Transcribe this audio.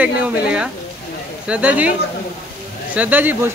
देखने को मिलेगा। श्रद्धा जी, श्रद्धा जी।